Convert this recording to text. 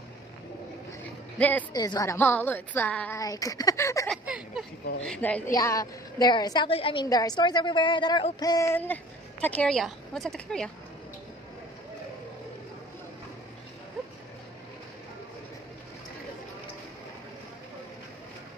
This is what a mall looks like. There are established, I mean, there are stores everywhere that are open. Taqueria. What's a taqueria?